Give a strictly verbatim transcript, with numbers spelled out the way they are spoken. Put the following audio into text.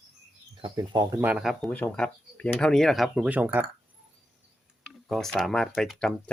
ครับเป็นฟองขึ้นมานะครับคุณผู้ชมครับ เพียงเท่านี้แหละครับคุณผู้ชมครับ ก็สามารถไปกำจัด